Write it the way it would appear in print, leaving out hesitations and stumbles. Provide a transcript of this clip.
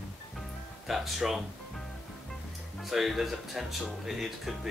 That strong. So there's a potential it could be.